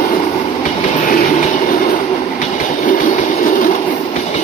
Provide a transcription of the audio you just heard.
(no speech)